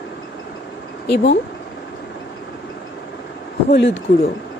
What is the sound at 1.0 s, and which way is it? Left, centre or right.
Speech, left.